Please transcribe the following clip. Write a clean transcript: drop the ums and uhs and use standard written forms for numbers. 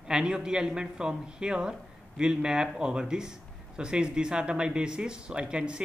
Any of the element from here will map over this. So since these are the my bases, so I can say